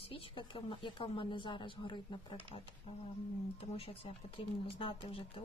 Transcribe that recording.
Свічка, яка в мене зараз горить, наприклад, тому що це потрібно знати вже.